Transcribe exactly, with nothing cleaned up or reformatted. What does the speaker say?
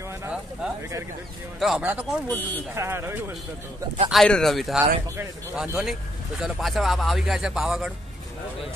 તો હમણાં તો કોણ બોલતું હતું? રવિ બોલતો હતો. આયરો રવિ તો. હારે વાંધો નહીં. તો ચલો, પાછા આવી ગયા છે પાવાગઢ.